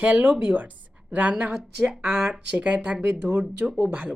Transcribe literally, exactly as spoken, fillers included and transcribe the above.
Hello viewers, রান্না হচ্ছে art, সেখানে থাকবে ধৈর্য ও ভালো।